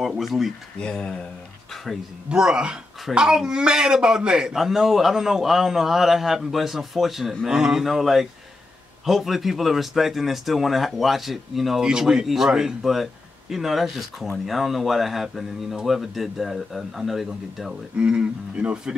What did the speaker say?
Was leaked. Yeah, crazy. Bruh. Crazy. I'm mad about that. I know. I don't know how that happened, but it's unfortunate, man. You know, like, hopefully people are respecting and still want to watch it, you know, each week. But, you know, that's just corny. I don't know why that happened, and, you know, whoever did that, I know they're going to get dealt with. Mm-hmm. You know, 50